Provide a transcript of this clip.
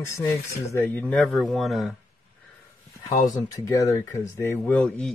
Snakes is that you never want to house them together because they will eat.